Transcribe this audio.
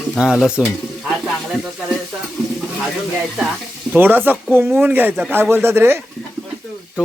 हा, लसूण. हा चांगल्या प्रकारे असा भाजून घ्यायचा. थोडासा कोंबवून घ्यायचा. काय बोलतात रे?